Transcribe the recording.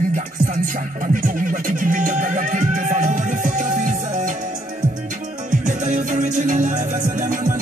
Black, stand strong, and the pound what you give me a dollar pay the I want the fuck up inside. Get you for rich in life, like so them.